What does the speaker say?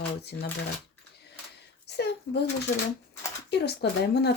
Оці набирати. Все, виложила і розкладаємо. Вона